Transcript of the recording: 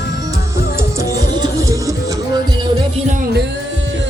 เอาเด้อพี่น้องเด้อ